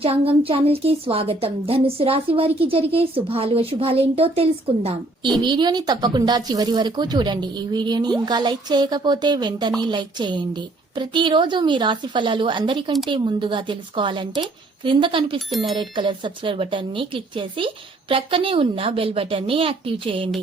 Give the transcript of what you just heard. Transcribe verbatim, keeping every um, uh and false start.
పంచాంగం ఛానల్ కి స్వాగతం. ధనుసు రాశి వారికి జరిగే శుభాలు అశుభాలేంటో తెలుసుకుందాం. ఈ వీడియోని తప్పకుండా చివరి వరకు చూడండి. ఈ వీడియోని ఇంకా లైక్ చేయకపోతే వెంటనే లైక్ చేయండి. ప్రతిరోజు మీ రాశి ఫలాలు అందరికంటే ముందుగా తెలుసుకోవాలంటే క్రింద కనిపిస్తున్న red colour subscribe button ని క్లిక్ చేసి ప్రక్కనే ఉన్న బెల్ బటన్ ని యాక్టివ్ చేయండి.